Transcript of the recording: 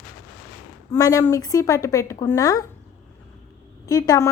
మనం మిక్సీ పట్టి పెట్టుకున్న ఈ